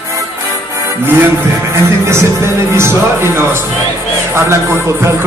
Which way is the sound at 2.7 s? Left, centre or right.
Right.